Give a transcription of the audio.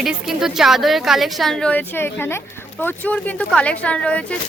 Ladies কিন্তু চাদরের collection রয়েছে এখানে, প্রচুর কিন্তু কালেকশন রয়েছে।